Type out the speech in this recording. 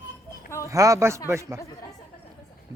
हा, बस बस बस.